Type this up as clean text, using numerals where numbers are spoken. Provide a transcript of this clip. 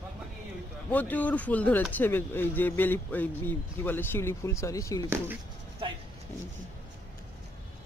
প্রচুর ফুল ধরেছে। এই যে বেলি, কি বলে, শিউলি ফুল, সরি শিউলি ফুল।